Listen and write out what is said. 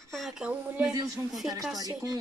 Ah, que a mulher Mas eles vão contar a história ficasse. Com.